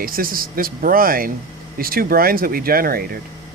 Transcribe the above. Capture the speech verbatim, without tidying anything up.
This is this brine, these two brines that we generated.